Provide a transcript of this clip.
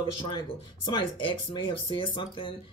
Triangle. Somebody's ex may have said something.